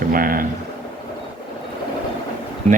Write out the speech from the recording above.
Cuma.